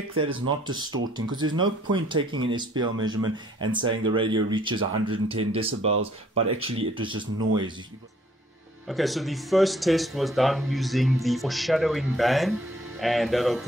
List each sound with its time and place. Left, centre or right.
0.1 s speech: right
1.1 s speech: centre
7.0 s speech: centre
8.8 s speech: centre